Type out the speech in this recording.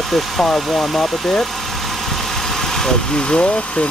Let this car warm up a bit. As usual,